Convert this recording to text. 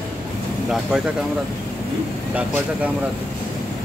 दाखवायचं काम राहतं, दाखवायचं काम राहतं.